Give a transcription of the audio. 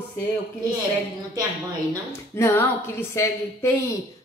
O que lhe segue. Não tem a irmã aí, não? Não, o que lhe segue tem.